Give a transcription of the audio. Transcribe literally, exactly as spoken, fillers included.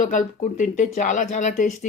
కలుపుకుని తింటే చాలా చాలా టేస్టీ.